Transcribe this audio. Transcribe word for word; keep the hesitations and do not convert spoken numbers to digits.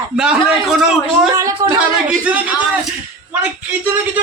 নাহলে কোনো উপোস, নাহলে কোনো নাহলে কিছু না কিছু, মানে কিছু না কিছু।